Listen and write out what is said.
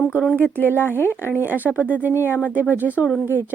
करून घेतलेला आहे आणि अशा पद्धतीने यामध्ये भजी सोडून घ्यायची.